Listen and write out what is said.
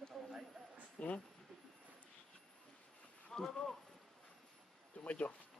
ចុះមិនចុះ?